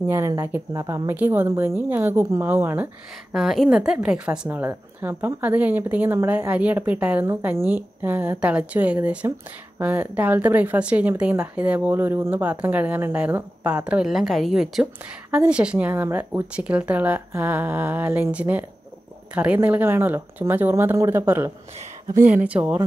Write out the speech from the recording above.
ഞാൻ ഉണ്ടാക്കിയിട്ടുണ്ട്. അപ്പോൾ അമ്മയ്ക്ക് ഗോതമ്പ് കഞ്ഞിയും ഞങ്ങൾക്ക് ഉപ്പുമാവുമാണ് ഇന്നത്തെ ബ്രേക്ക്ഫാസ്റ്റിനുള്ളത്. അപ്പം അത് കഴിഞ്ഞപ്പോഴത്തേക്കും നമ്മുടെ അരി അടപ്പിട്ടായിരുന്നു, കഞ്ഞി തിളച്ചു ഏകദേശം. രാവിലത്തെ ബ്രേക്ക്ഫാസ്റ്റ് കഴിഞ്ഞപ്പോഴത്തേക്കും ദാ ഇതേപോലെ ഒരു ഒന്ന് പാത്രം കഴുകാനുണ്ടായിരുന്നു. പാത്രം എല്ലാം കഴുകി വെച്ചു. അതിനുശേഷം ഞാൻ നമ്മുടെ ഉച്ചക്കലത്തുള്ള ലഞ്ചിന് കറി എന്തെങ്കിലുമൊക്കെ വേണമല്ലോ, ചുമ്മാ ചോറ് മാത്രം കൊടുത്താൽ പോരല്ലോ. അപ്പോൾ ഞാൻ ചോറ്.